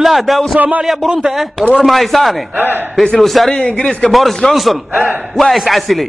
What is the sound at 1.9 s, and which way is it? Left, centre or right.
Speech, centre.